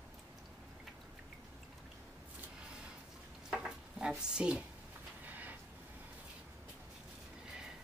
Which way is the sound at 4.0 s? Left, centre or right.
Centre.